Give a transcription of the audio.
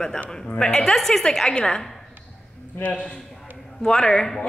About that one. But it does taste like Águila. Yeah. Water.